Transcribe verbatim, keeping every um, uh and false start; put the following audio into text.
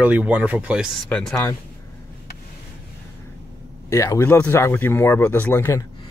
Really wonderful place to spend time. Yeah, we'd love to talk with you more about this Lincoln.